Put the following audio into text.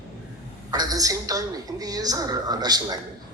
But at the same time, Hindi is our national language.